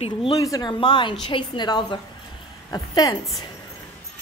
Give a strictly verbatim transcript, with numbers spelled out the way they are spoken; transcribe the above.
Be losing her mind chasing it off a, a fence.